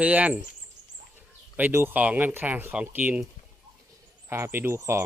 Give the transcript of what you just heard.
พื่อน ไปดูของกันค่ะ ของกิน พาไปดูของ